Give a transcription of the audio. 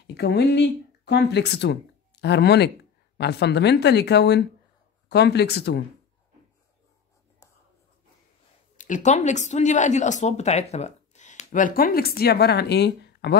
يكون لي complex tone. Harmonic مع ال fundamental يكون complex tone. ال complex tone دي بقى دي الأصوات بتاعتنا بقى. يبقى ال complex دي عبارة عن إيه؟ عبارة.